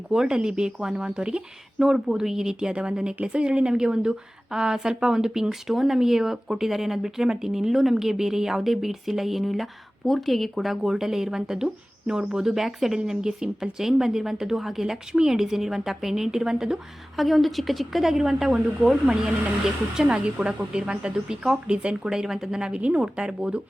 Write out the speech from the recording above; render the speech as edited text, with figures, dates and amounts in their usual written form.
ಗೋಲ್ಡಲ್ಲಿ ಬೇಕು ಅನ್ನುವಂಥವರಿಗೆ ನೋಡ್ಬೋದು ಈ ರೀತಿಯಾದ ಒಂದು ನೆಕ್ಲೆಸ್. ಇದರಲ್ಲಿ ನಮಗೆ ಒಂದು ಸ್ವಲ್ಪ ಒಂದು ಪಿಂಕ್ ಸ್ಟೋನ್ ನಮಗೆ ಕೊಟ್ಟಿದ್ದಾರೆ ಅನ್ನೋದು ಬಿಟ್ಟರೆ ಮತ್ತೆ ಇನ್ನೆಲ್ಲೂ ನಮಗೆ ಬೇರೆ ಯಾವುದೇ ಬೀಡ್ಸ್ ಇಲ್ಲ, ಏನೂ ಇಲ್ಲ. ಪೂರ್ತಿಯಾಗಿ ಕೂಡ ಗೋಲ್ಡಲ್ಲೇ ಇರುವಂಥದ್ದು ನೋಡ್ಬೋದು. ಬ್ಯಾಕ್ ಸೈಡಲ್ಲಿ ನಮಗೆ ಸಿಂಪಲ್ ಚೈನ್ ಬಂದಿರುವಂಥದ್ದು, ಹಾಗೆ ಲಕ್ಷ್ಮಿಯ ಡಿಸೈನ್ ಇರುವಂಥ ಪೆಂಡೆಂಟ್ ಇರುವಂಥದ್ದು, ಹಾಗೆ ಒಂದು ಚಿಕ್ಕ ಚಿಕ್ಕದಾಗಿರುವಂಥ ಒಂದು ಗೋಲ್ಡ್ ಮಣಿಯನ್ನು ನಮಗೆ ಕುಚ್ಚನಾಗಿ ಕೂಡ ಕೊಟ್ಟಿರುವಂಥದ್ದು, ಪಿಕಾಕ್ ಡಿಸೈನ್ ಕೂಡ ಇರುವಂಥದ್ದನ್ನ ನಾವಿಲ್ಲಿ ನೋಡ್ತಾ ಇರ್ಬೋದು.